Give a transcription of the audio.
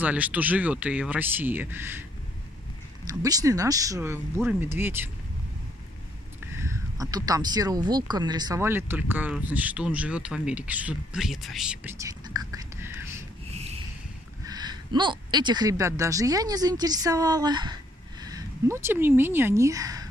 Что живет и в России. Обычный наш бурый медведь. А тут там серого волка нарисовали только, значит, что он живет в Америке. Что за бред вообще, бредятина какая-то. Ну, этих ребят даже я не заинтересовала. Но, тем не менее, они